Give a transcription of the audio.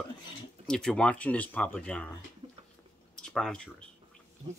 If you're watching this, Papa John, sponsor us.